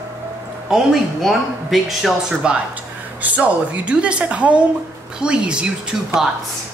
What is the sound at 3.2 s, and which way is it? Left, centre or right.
A woman's voice, right.